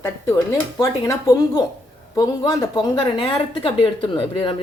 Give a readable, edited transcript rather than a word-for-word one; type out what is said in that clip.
தட்டு ஒன்று போட்டிங்கன்னா பொங்கும். அந்த பொங்குற நேரத்துக்கு அப்படியே எடுத்துடணும். இப்படி நம்ம.